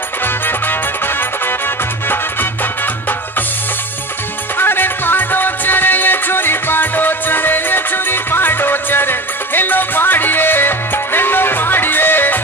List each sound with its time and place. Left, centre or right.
4.6 s music: left